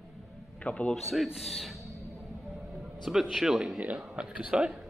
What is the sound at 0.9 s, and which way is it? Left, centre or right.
Speech, centre.